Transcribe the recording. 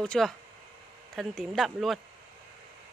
Chưa? Thân tím đậm luôn.